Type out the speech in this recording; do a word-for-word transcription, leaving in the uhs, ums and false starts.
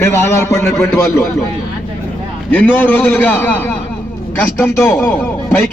మీద ఆధారపడినటువంటి వాళ్ళు ఎన్నో రోజులుగా కష్టంతో పైకి.